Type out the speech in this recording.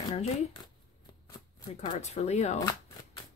Energy. Three cards for Leo.